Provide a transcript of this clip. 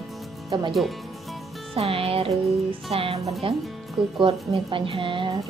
ទៅអាយុ40ឬ30អញ្ចឹងគឺគាត់មានបញ្ហា។